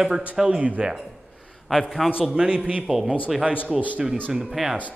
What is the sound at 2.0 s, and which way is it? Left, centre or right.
Speech, centre.